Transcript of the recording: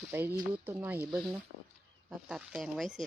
ไปรีวิวต้นน้อยให้เบิ่งเนาะ เราตัดแต่งไว้เสร็จ